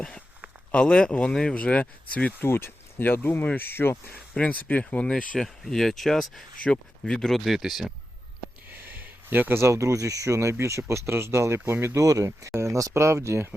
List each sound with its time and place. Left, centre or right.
0.7 s speech: centre
2.4 s speech: left
4.1 s speech: left
5.4 s speech: centre
8.7 s a sound: right
9.6 s speech: right
11.9 s speech: right